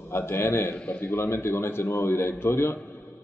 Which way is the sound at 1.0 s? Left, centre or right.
Left.